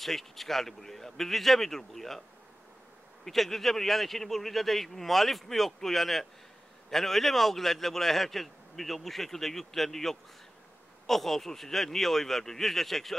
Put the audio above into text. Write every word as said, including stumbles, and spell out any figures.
Seçti çıkardı buraya ya. Bir Rize midir bu ya? Bir tek Rize mi? Yani şimdi bu Rize'de hiçbir muhalif mi yoktu yani? Yani öyle mi algıladılar buraya? Herkes bize bu şekilde yüklendi, yok. Ok olsun size, niye oy verdin? Yüzde seksen.